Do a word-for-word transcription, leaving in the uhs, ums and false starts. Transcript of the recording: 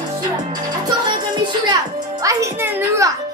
Shootout. I told her it's gonna be shootout. Why he in the rock?